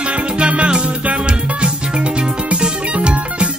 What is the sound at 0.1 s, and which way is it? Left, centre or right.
Music, right.